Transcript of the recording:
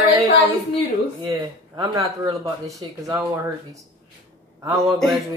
Try these noodles. Yeah, I'm not thrilled about this shit because I don't want herpes. I don't want to graduate.